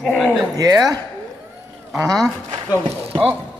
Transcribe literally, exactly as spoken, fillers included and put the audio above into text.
Yeah? Uh-huh. Oh.